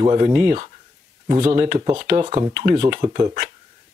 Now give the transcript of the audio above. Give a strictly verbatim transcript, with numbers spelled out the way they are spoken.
Doit venir, vous en êtes porteur comme tous les autres peuples.